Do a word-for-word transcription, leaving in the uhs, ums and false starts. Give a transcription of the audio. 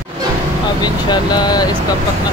अब इंशाल्लाह इसका पकना।